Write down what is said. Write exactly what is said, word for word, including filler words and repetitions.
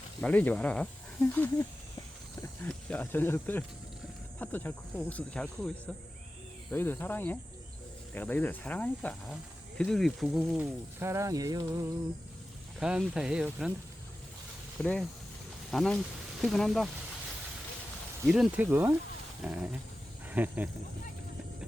말리지 마라. 자, 저 녀석들 팥도 잘 크고 옥수수도 잘 크고 있어. 너희들 사랑해. 내가 너희들 사랑하니까. 비둘기 부부 사랑해요. 감사해요. 그런다. 그래, 나는 퇴근한다. 이런 퇴근. 예.